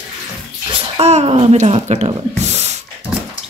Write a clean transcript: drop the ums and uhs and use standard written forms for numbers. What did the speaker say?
मेरा हाथ कटा हुआ है।